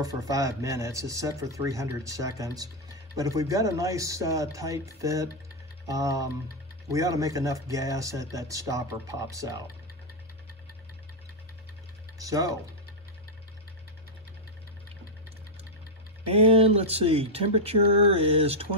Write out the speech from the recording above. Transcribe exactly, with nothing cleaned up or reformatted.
For five minutes. It's set for three hundred seconds. But if we've got a nice uh, tight fit, um, we ought to make enough gas that that stopper pops out. So, and let's see, temperature is twenty.